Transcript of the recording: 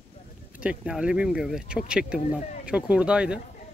Bu tekne alüminyum gövde. Çok çekti bundan. Çok hurdaydı.